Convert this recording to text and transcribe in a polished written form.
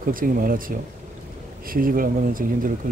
걱정이 많았지요. 시집을 안 가면 정신들을.